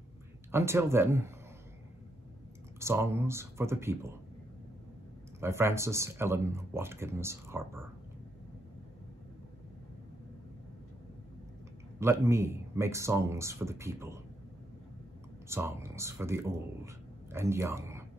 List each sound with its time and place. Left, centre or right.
0.5 s speech: centre
2.8 s speech: centre
5.4 s speech: centre
12.0 s speech: centre
15.4 s speech: centre